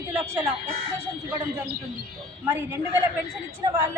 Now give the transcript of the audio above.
5 లక్షల ఎక్స్ప్రెషన్స్ ఇవ్వడం జరుగుతుంది. మరి 2000 పెన్షన్ ఇచ్చిన వాళ్ళ.